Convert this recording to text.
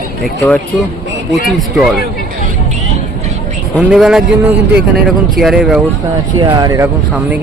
দেখতে পাচ্ছ প্রচুর স্টল। সন্ধেবেলার জন্য কিন্তু এখানে এরকম চেয়ারের ব্যবস্থা আছে, আর এরকম সামনে।